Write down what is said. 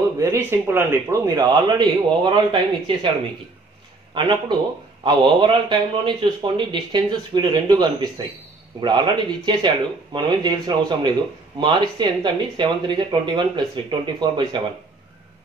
Very simple అండి. ఇప్పుడు మీరు already overall time ఇచ్చేసాడు మీకు అన్నప్పుడు ఆ ఓవరాల్ టైంలోనే చూసుకోండి, డిస్టెన్స్ స్పీడ్ రెండు కనిపిస్తాయి. ఇప్పుడు ఆల్రెడీ ఇది ఇచ్చేసాడు, మనం ఏం చేయాల్సిన అవసరం లేదు. మారిస్తే ఎంత అండి? 7 3 21 + 3 24/7.